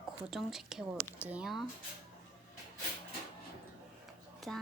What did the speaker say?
고정시키고 올게요. 짠.